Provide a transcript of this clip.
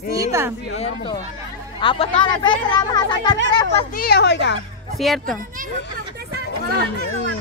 Cierto. Ah, pues todas las veces le vamos a sacar 3 pastillas, oiga. Cierto.